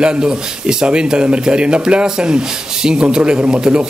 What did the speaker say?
Esa venta de mercadería en la plaza, sin controles bromatológicos.